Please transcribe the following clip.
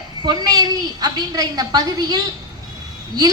பொன்னேரி அப்படின்ற இந்த பகுதியில்.